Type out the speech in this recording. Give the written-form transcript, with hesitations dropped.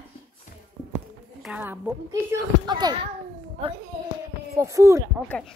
Cala a boca. Ok. Fofura, ok.